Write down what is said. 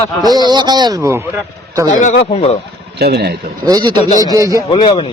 এই একাই আসবো। চাবি দাও। ফোন করো। চাবি নাই তো। এই যে চাবি, এই যে, এই যে। বললেই হবে না।